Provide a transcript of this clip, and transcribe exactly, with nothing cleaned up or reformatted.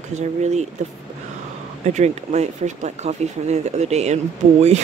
'Cause I really, the, I drank my first black coffee from there the other day, and boy,